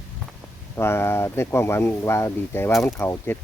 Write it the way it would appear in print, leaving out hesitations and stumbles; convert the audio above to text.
ว่าในความฝันว่าดีใจว่ามันเข้าเจ็ด